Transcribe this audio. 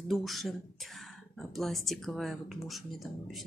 Душе пластиковая. Вот муж у меня там вообще.